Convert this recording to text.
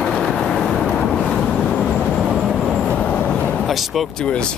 I spoke to his